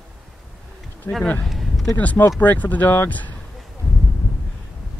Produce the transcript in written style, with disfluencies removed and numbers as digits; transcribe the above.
Taking a smoke break for the dogs.